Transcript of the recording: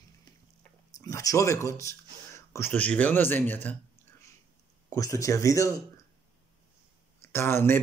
На човекот кој што живеел на земјата, кој што ќе ја видел таа.